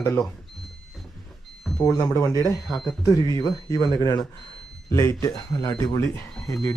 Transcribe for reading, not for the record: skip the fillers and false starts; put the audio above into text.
ഉണ്ടല്ലോ. അപ്പോൾ നമ്മുടെ വണ്ടിയുടെ അകത്തൊരു വ്യൂ ഈ വന്നേക്കണെയാണ്. ലൈറ്റ് നല്ല അടിപൊളി LED.